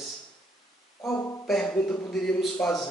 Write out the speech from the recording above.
Qual pergunta poderíamos fazer?